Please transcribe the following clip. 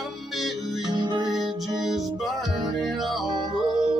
A million bridges burning all.